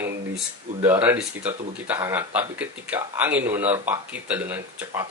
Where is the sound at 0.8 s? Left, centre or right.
Centre.